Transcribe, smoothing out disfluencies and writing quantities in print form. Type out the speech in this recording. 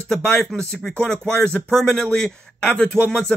To buy from the Sikrikon acquires it permanently. After 12 months.